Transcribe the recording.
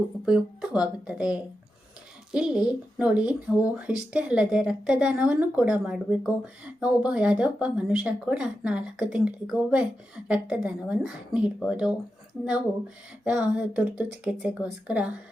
ಉಪಯುಕ್ತವಾಗುತ್ತದೆ. ಇಲ್ಲಿ ನೋಡಿ, ನಾವು ಇಷ್ಟೇ ಅಲ್ಲದೆ ರಕ್ತದಾನವನ್ನು ಕೂಡ ಮಾಡಬೇಕು. ಯಾವುದೇ ಒಬ್ಬ ಮನುಷ್ಯ ಕೂಡ 4 ತಿಂಗಳಿಗೊಮ್ಮೆ ರಕ್ತದಾನವನ್ನು ನೀಡ್ಬೋದು. ನಾವು ತುರ್ತು ಚಿಕಿತ್ಸೆಗೋಸ್ಕರ.